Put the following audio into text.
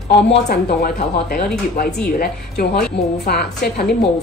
按摩震動我哋頭殼頂嗰啲穴位之餘咧，仲可以霧化，即係噴啲霧。